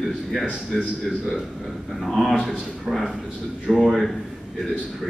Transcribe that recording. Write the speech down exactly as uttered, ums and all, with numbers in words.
Yes, this is a, a, an art, it's a craft, it's a joy, it is creative.